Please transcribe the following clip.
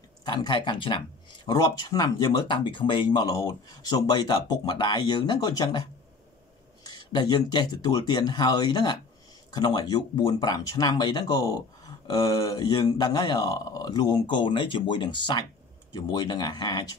កាន់ខែកាន់ឆ្នាំ រាប់ឆ្នាំ យើងមើលតាំងពីក្មេងមករហូត សូម្បីតែឪពុកម្ដាយយើងហ្នឹងក៏អញ្ចឹងដែរ ដែលយើងចេះទទួលទានហើយហ្នឹង ក្នុងអាយុ4 5ឆ្នាំអីហ្នឹងក៏យើងដឹងហើយ លួងកូនអីជាមួយនឹងសាច់ ជាមួយនឹងអាហារ។